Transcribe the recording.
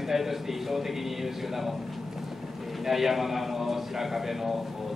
体として意匠的に優秀なもの、稲荷山の白壁の。